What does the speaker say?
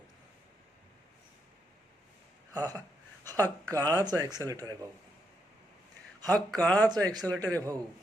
हा हा काळाचा ॲक्सलरेटर आहे भाऊ, हा काळाचा ॲक्सलरेटर आहे भाऊ.